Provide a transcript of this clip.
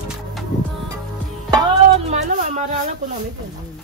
Oh, mana mama rala kono me.